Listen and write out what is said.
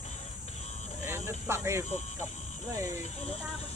Eh, nagpakipot ka pala eh. Eh, natakot.